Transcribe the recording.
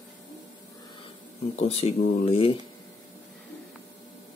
Não consigo ler.